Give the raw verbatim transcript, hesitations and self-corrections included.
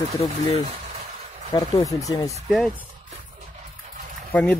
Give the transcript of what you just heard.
Рублей. Картофель семьдесят пять. Помидоры.